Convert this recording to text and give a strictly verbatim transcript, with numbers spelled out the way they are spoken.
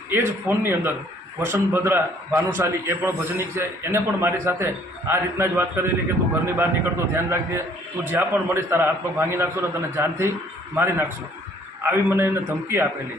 એ જ ફોનની અંદર વસંત ભદ્રા ભાનુશાલી, એ પણ ભજનીક છે, એને પણ મારી સાથે આ રીતના જ વાત કરેલી કે તું ઘરની બહાર નીકળતો ધ્યાન રાખજે, તું જ્યાં પણ મળીશ તારા હાથ પગ ભાંગી નાખશું ને તને જાનથી મારી નાખશું. આવી મને એને ધમકી આપેલી.